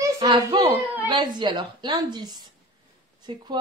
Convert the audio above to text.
Ah bon? Vas-y alors, l'indice. C'est quoi?